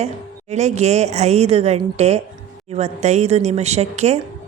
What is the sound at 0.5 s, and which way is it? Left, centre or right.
Speech, right.